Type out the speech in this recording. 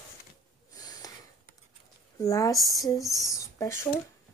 Lass's Special.